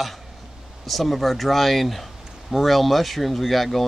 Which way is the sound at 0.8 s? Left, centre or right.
Centre.